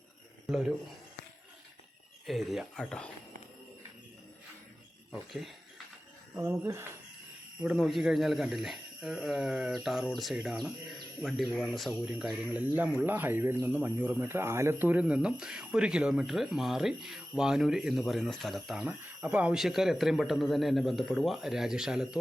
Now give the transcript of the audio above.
ഉള്ളൊരു ഏരിയ കേട്ടോ. ഓക്കെ, അപ്പോൾ നമുക്ക് ഇവിടെ നോക്കിക്കഴിഞ്ഞാൽ കണ്ടില്ലേ, ടാർ റോഡ് സൈഡാണ്. വണ്ടി പോകാനുള്ള സൗകര്യം കാര്യങ്ങളെല്ലാമുള്ള ഹൈവേയിൽ നിന്നും 500 മീറ്റർ, ആലത്തൂരിൽ നിന്നും 1 കിലോമീറ്റർ മാറി വാനൂർ എന്ന് പറയുന്ന സ്ഥലത്താണ്. അപ്പോൾ ആവശ്യക്കാർ എത്രയും പെട്ടെന്ന് തന്നെ എന്നെ ബന്ധപ്പെടുക. രാജേഷ് ആലത്തൂർ.